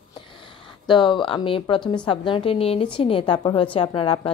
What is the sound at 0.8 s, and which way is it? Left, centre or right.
A woman's voice, centre.